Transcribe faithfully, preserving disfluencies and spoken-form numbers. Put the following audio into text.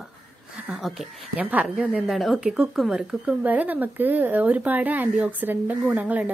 ആ ഓക്കെ, ഞാൻ പറഞ്ഞു വന്നത് എന്താണ്, okay, cucumber cucumber നമുക്ക് ഒരുപാട് ആൻറ്റി ഓക്സിഡൻറ്റിന്റെ ഗുണങ്ങളുണ്ട്.